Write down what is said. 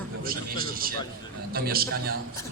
Przemieścić się do mieszkania.